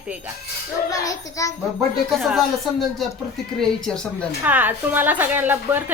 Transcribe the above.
का? बर्थडे कसा झाला, समजांच्या प्रतिक्रिया विचार समजायला. हा, तुम्हाला सगळ्यांना बर्थ.